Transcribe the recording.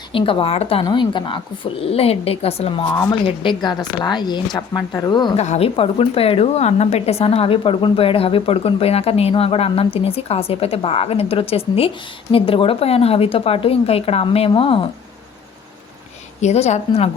ఇంకా వాడతాను. ఇంకా నాకు ఫుల్ హెడ్ఏక్, అసలు మామూలు హెడ్ఏక్ కాదు అసలు, ఏం చెప్పమంటారు. ఇంకా హవి పడుకుని పోయాడు, అన్నం పెట్టేశాను, హవి పడుకుని పోయాడు. హవి పడుకుని పోయినాక నేను కూడా అన్నం తినేసి కాసేపు అయితే బాగా నిద్ర వచ్చేసింది, నిద్ర కూడా పోయాను హవితో పాటు. ఇంకా ఇక్కడ అమ్మ ఏమో ఏదో చేస్తుంది, నాకు.